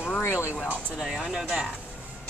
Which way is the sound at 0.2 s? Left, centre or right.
Left.